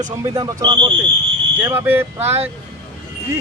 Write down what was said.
সংবিধান রচনা করতে যেভাবে প্রায় 30